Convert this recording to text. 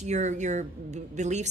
Your belief.